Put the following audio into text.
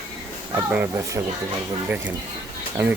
আপনারা ব্যবসা করতে পারবেন। দেখেন আমি।